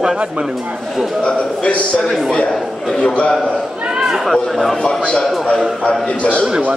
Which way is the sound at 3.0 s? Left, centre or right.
Left.